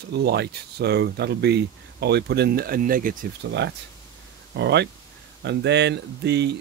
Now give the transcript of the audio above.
Light, so that'll be, I'll be putting a negative to that. All right, and then the